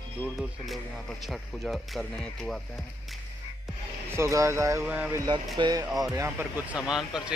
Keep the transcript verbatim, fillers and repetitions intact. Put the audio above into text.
दूर दूर से लोग यहाँ पर छठ पूजा करने हेतु आते हैं। सो गाइस आए हुए हैं अभी लग पे और यहाँ पर कुछ सामान परचेज।